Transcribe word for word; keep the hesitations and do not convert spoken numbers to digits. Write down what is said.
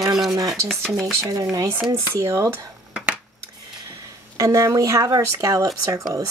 Down on that just to make sure they're nice and sealed. And then we have our scallop circles.